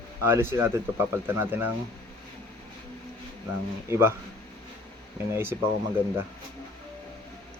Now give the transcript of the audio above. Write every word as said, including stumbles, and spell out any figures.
Alisin natin ito, papalitan natin ng ng iba. May naisip ako maganda.